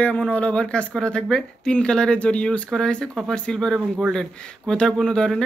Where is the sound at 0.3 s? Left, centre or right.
Left.